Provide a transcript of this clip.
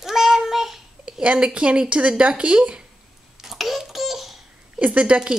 And a candy to the ducky? Is the ducky